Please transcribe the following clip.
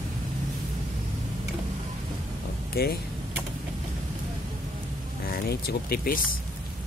Oke. Nah, ini cukup tipis.